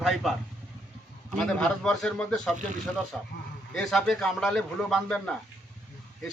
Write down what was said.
Viper আমাদের ভারতবর্ষের মধ্যে সবচেয়ে বিষধর সাপ। এ সাপে কামড়ালে ভুলও বাঁধবেন না। এ।